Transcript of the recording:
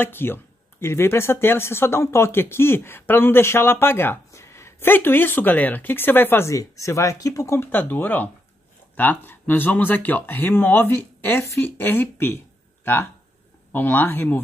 Aqui, ó. Ele veio para essa tela, você só dá um toque aqui para não deixar ela apagar. Feito isso, galera, o que que você vai fazer? Você vai aqui pro computador, ó, tá? Nós vamos aqui, ó, remove FRP, tá? Vamos lá, remover.